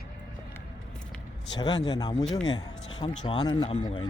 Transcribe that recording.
제가 이제 나무 중에 참 좋아하는 나무가.